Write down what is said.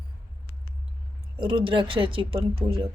रुद्राक्षाची पण पूजा.